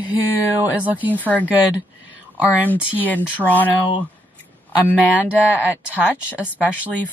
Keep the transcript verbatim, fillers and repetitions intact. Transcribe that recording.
Who is looking for a good R M T in Toronto, Amanda at Touch, especially.